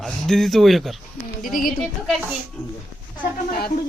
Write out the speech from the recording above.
दीदी, तू हे कर. दीदी घे तू.